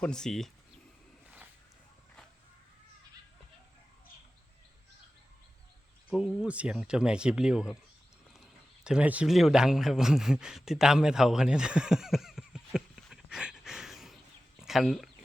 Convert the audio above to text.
พ่นสี ปู้เสียงเจ้าแม่คลิปริ้วครับ เจ้าแม่คลิปริ้วดังครับ ติดตามแม่เฒ่าคนนี้ คัน